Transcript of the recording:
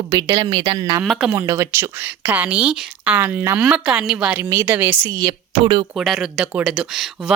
బిడ్డల మీద నమ్మకం ఉండవచ్చు, కానీ ఆ నమ్మకాన్ని వారి మీద వేసి ఎప్పుడూ కూడా రుద్దకూడదు.